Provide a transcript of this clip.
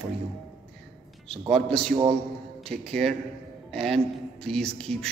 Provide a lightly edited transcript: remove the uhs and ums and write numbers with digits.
For you. So God bless you all. Take care and please keep.